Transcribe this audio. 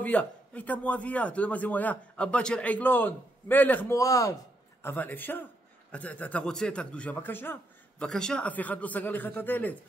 הייתה מואביה, אתה יודע מה זה מואביה? הבת של עגלון, מלך מואב. אבל אפשר, אתה רוצה את הקדושה, בבקשה, בבקשה, אף אחד לא סגר לך את הדלת.